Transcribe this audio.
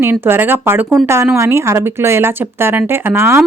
నేను త్వరగా పడుకుంటాను అని అరబిక్లో ఎలా చెప్తారంటే అనామ్.